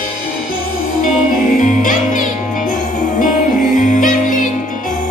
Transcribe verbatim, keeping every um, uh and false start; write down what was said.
Kathleen! Kathleen!